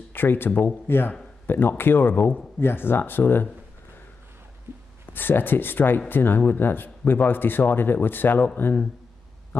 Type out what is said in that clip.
Treatable. Yeah. But not curable. Yes. That sort of set it straight, you know, we both decided it would sell up, and